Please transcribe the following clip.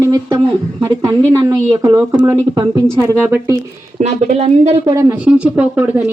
నిమిత్తము మరి తండ్రి నన్ను ఈ యొక్క లోకంలోనికి పంపించారు కాబట్టి నా బిడ్డలందరూ కూడా నశించిపోకూడదని.